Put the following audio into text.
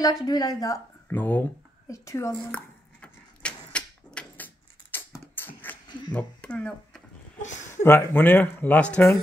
Like to do it like that. No. Like 2 on 1. Nope. Nope. Right, Munir, last turn.